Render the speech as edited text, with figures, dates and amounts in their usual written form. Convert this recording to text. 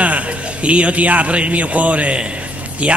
Io ti apro il mio cuore, ti